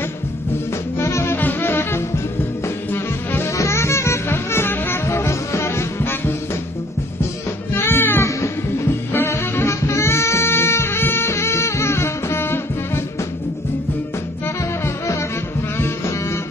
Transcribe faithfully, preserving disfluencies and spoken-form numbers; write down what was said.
(no speech)